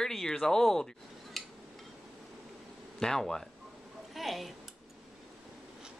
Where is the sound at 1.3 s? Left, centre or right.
Centre.